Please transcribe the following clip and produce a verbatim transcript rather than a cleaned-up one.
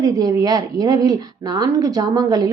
தேவியார் இரவில் நான்கு ஜாமங்களிலும்.